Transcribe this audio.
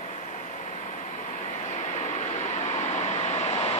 (no speech)